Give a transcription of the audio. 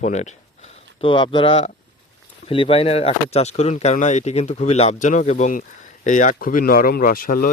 রোপণের। তো আপনারা ফিলিপাইনের আখের চাষ করুন, কেননা এটি কিন্তু খুবই লাভজনক এবং এই আখ খুবই নরম, রসালো।